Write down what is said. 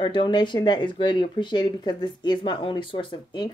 or donation, that is greatly appreciated because this is my only source of income.